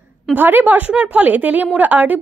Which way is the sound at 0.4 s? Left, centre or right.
Right.